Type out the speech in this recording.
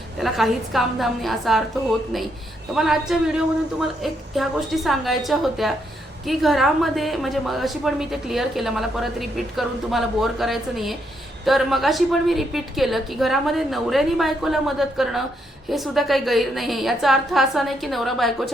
त्याला काहीच कामधाम नाही असा अर्थ होत नाही. तर मला आजच्या व्हिडिओमधून तुम्हाला एक ह्या गोष्टी सांगायच्या होत्या की घरामध्ये, म्हणजे मगाशी पण मी ते क्लिअर केलं, मला परत रिपीट करून तुम्हाला बोर करायचं नाही आहे. तर मगाशी पण मी रिपीट केलं की घरामध्ये नवऱ्यानी बायकोला मदत करणं हे सुद्धा काही गैर नाही आहे. याचा अर्थ असा नाही की नवरा बायकोच्या